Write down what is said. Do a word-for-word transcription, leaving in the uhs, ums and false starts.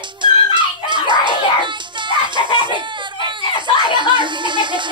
It's in my armpit!